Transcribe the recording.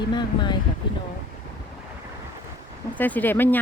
มากมายค่ะพี่น้อง แต่สิได้มัน